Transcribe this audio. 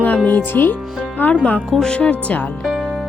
মেঝে আর মাকড়সার জাল।